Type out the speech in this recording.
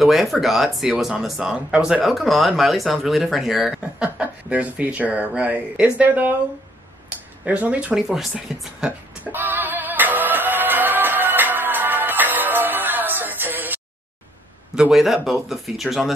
The way I forgot Sia was on the song, I was like, oh, come on, Miley sounds really different here. There's a feature, right? Is there though? There's only 24 seconds left. The way that both the features on this